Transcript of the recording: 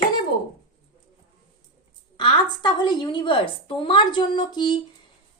নেব আজ তাহলে ইউনিভার্স তোমার জন্য কি।